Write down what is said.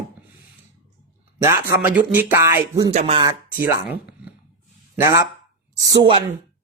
นะธรรมยุตนิกายเพิ่งจะมาทีหลัง นะครับ ส่วน